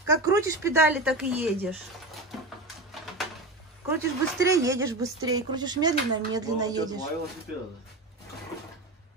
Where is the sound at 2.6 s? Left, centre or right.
Centre.